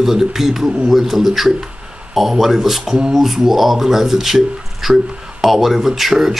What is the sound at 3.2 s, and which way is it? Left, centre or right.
Speech, centre.